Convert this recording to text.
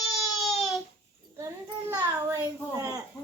गंध लावायचा.